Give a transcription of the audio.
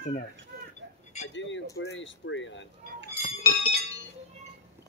Enough. I didn't even put any spray on.